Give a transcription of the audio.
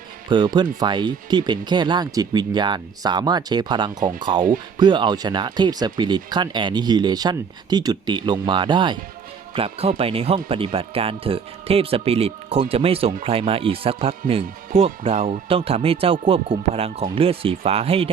เพอร์เพิลไฟที่เป็นแค่ร่างจิตวิญญาณ สามารถใช้พลังของเขาเพื่อเอาชนะเทพสปิริตขั้น Annihilation ที่จุติลงมาได้ กลับเข้าไปในห้องปฏิบัติการเถอะ เทพสปิริตคงจะไม่ส่งใครมาอีกสักพักหนึ่ง พวกเราต้องทำให้เจ้าควบคุมพลังของเลือดสีฟ้าให้ได้